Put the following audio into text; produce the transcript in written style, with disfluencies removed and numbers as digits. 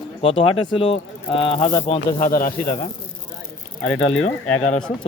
গত হাটে ছিল 1050, 1080 টাকা, আর এটা নিল 1100।